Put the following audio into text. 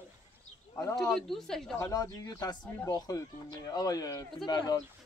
حالا تو دوستش دارم. حالا دیگه تصمیم با خودتونه آقای فیلمبردار.